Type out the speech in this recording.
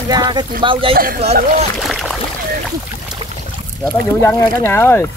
Ra cái chị bao dây em lại nữa. Giờ tới vụ dân nha cả nhà ơi.